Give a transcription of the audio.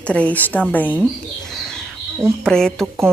Três também. Um preto com